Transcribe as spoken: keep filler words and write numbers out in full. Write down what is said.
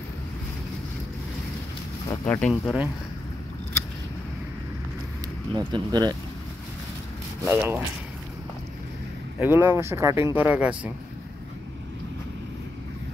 Cutting করে নতুন করে লাগাবো। এগুলো অবশ্য কাটিং করা গাছই।